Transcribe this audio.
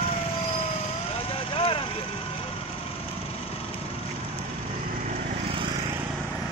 जाओ जाओ जाओ आराम से।